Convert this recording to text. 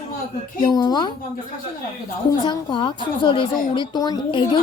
영화와 공상과학 소설에서 오랫동안 애견.